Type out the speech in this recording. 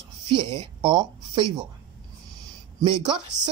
Fear or favor. May God